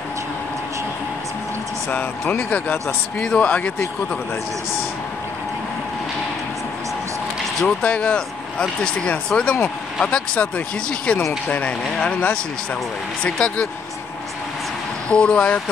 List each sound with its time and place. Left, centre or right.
1.9 s speech: left
3.2 s speech: centre
3.4 s speech: left
7.6 s speech: centre
15.0 s speech: centre